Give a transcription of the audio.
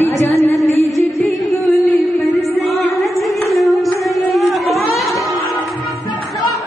जनती।